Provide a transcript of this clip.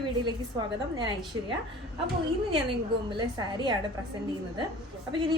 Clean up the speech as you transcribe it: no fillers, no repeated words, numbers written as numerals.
വീഡിയോയിലേക്ക് സ്വാഗതം. ഞാൻ ഐശ്വര്യ. അപ്പോൾ ഇന്ന് ഞാൻ നിങ്ങൾക്ക് മുമ്പിൽ സാരിയാണ് പ്രസൻറ്റ് ചെയ്യുന്നത്. അപ്പോൾ ഞാൻ ഈ